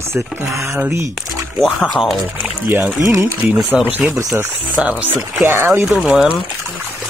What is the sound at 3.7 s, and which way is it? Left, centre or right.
Speech, centre.